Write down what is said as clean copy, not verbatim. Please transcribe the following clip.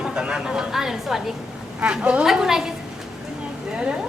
ตานั่น อ่ะเดี๋ยวสวัสดี อ่ะเออ ไอ้ยคุณนายคิด เดี๋ยว